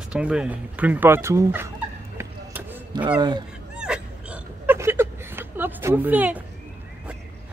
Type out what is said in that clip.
Laisse tomber. Plume pas tout. Ouais. M ap toufe.